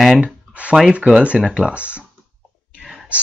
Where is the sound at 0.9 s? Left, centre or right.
Right.